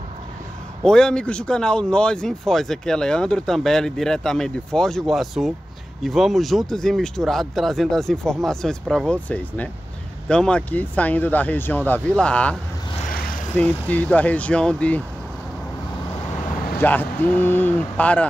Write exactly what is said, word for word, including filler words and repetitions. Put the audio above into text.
Oi, amigos do canal Nós em Foz, aqui é Leandro Tambelli, diretamente de Foz do Iguaçu. E vamos juntos e misturados trazendo as informações para vocês, né? Estamos aqui saindo da região da Vila A, sentido a região de Jardim Paraná.